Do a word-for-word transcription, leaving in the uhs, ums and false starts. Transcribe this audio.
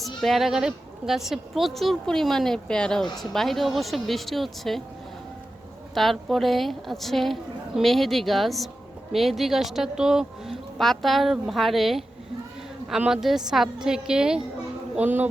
পেয়ারা গাছে গাছে প্রচুর পরিমাণে পেয়ারা হচ্ছে। বাইরে অবশ্য বৃষ্টি হচ্ছে। তারপরে আছে মেহেদি গাছ। মেহেদি গাছটা তো পাতার ভারে আমাদের ছাদ থেকে অন্য।